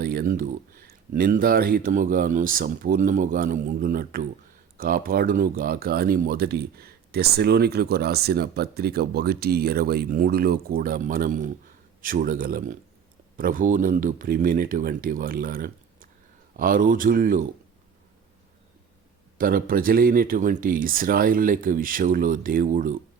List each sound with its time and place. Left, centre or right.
0.0 s speech: right
19.4 s speech: right